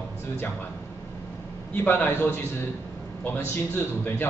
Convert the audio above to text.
是不是讲完？一般来说，其实我们心智图，等一下。